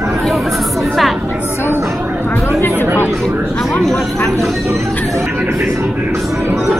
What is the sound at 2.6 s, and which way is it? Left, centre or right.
Chatter, left.